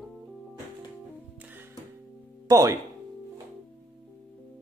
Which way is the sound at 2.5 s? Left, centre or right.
Right.